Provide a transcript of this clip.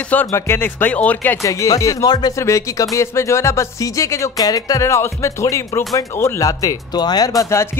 और मैकेनिक्स भाई और क्या चाहिए। बस इस मॉड में सिर्फ एक ही कमी है, इसमें जो है ना बस सीजे के जो कैरेक्टर है ना उसमें थोड़ी इंप्रूवमेंट और लाते। तो हाँ यार बस आज की।